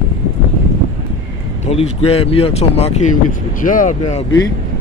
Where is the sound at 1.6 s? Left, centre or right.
Left.